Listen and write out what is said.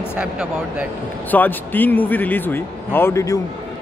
Concept about that. So आज तीन movie release हुई, how did you